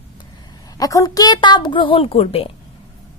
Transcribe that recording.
এখন কে তাপ গ্রহণ করবে?